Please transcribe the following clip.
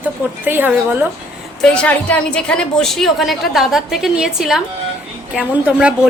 তো পরতেই হবে বলো। তো এই শাড়িটা আমি যেখানে বসি ওখানে একটা দাদার থেকে নিয়েছিলাম, কেমন তোমরা বল।